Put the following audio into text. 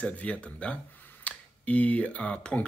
в этом, да? И по